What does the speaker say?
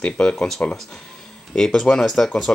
Tipo de consolas. Y pues bueno, esta consola.